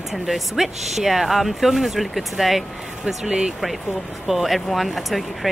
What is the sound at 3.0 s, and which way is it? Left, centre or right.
Speech, right.